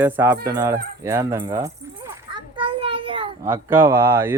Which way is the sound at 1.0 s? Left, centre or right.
Centre.